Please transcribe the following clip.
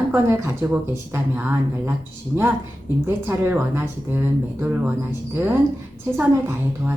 분양권을 가지고 계시다면 연락 주시면 임대차를 원하시든 매도를 원하시든 최선을 다해 도와.